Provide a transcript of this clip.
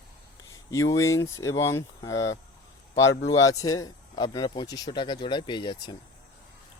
ইউইংস এবং পারব্লু আছে, আপনারা 2500 টাকা জোড়ায় পেয়ে যাচ্ছেন।